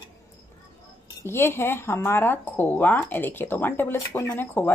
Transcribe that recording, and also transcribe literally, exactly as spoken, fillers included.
ये है हमारा खोआ। ये देखिए, तो one table spoon मैंने खोआ।